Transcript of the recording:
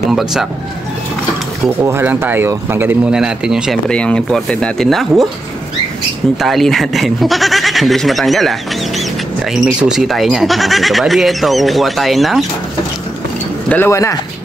Bagsak. Kukuha lang tayo. Tanggalin muna natin yung syempre yung imported natin na yung tali natin. Ang bilis matanggal ah. Dahil may susi tayo niyan. Okay, kabady, ito, kukuha tayo ng dalawa na.